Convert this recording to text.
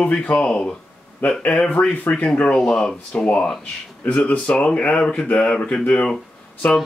Movie called that every freaking girl loves to watch? Is it the song Abracadabracadoo? Some